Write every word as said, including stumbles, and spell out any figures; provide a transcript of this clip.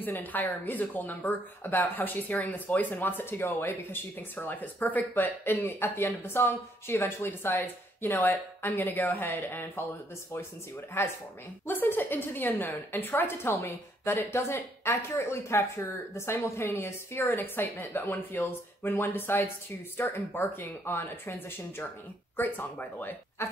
An entire musical number about how she's hearing this voice and wants it to go away because she thinks her life is perfect, but in the, at the end of the song, she eventually decides, you know what, I'm gonna go ahead and follow this voice and see what it has for me. Listen to Into the Unknown and try to tell me that it doesn't accurately capture the simultaneous fear and excitement that one feels when one decides to start embarking on a transition journey. Great song, by the way. After